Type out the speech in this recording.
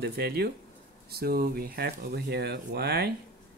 The value. So we have over here y.